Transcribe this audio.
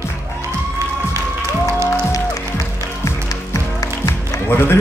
Благодарю.